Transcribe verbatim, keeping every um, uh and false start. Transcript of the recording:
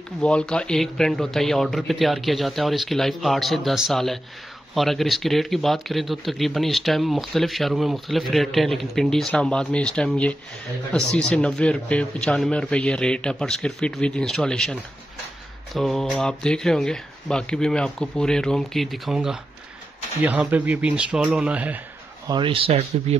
Wall का एक print होता है, ये ऑर्डर पे तैयार किया जाता है और इसकी लाइफ आठ से दस साल है। और अगर इसकी रेट की बात करें तो तकरीबन इस टाइम मुख्तलिफ़ शहरों में मुख्तलिफ रेट हैं, लेकिन पिंडी इस्लामाबाद में इस टाइम ये अस्सी से नब्बे रुपये, पचानवे रुपये ये रेट है पर square feet with installation. तो आप देख रहे होंगे, बाकी भी मैं आपको पूरे रूम की दिखाऊंगा। यहाँ पे भी अभी इंस्टॉल होना है और इस साइड पे भी।